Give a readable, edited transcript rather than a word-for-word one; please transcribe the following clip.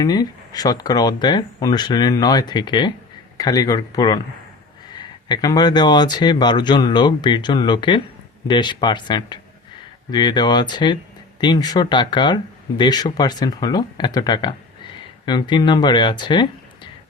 শ্রেণীর শতকরা অধ্যায়ের অনুশীলনী 9 থেকে খালি ঘর পূরণ। 1 নম্বরে দেওয়া আছে 12 জন লোক 20 জন লোকের ড্যাশ পার্সেন্ট। দুইয়ে দেওয়া আছে 300 টাকার 150% হলো এত টাকা। এবং 3 নম্বরে আছে